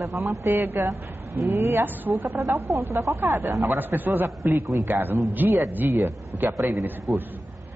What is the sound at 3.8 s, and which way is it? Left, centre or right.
A woman's voice, right.